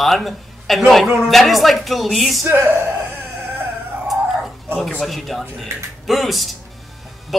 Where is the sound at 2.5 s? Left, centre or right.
Right.